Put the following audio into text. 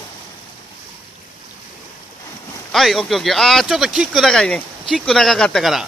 はい、オッケーオッケー。あー、ちょっとキック長いね。キック長かったから。